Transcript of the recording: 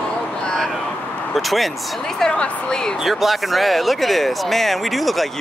All black. I know. We're twins. At least I don't have sleeves. You're black and red. Look at this. Man, we do look like